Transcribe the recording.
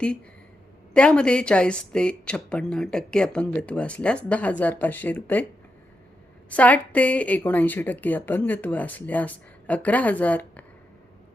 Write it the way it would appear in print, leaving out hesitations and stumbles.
त्यामध्ये 40 ते 56% अपंगत्व असल्यास 10,500 रुपये, 60 ते 79% अपंगत्व असल्यास 11,000.